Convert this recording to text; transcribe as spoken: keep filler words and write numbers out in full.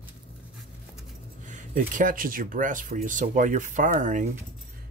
It catches your brass for you, so while you're firing,